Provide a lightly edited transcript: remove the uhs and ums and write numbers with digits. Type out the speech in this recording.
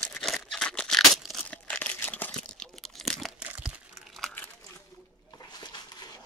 (no speech)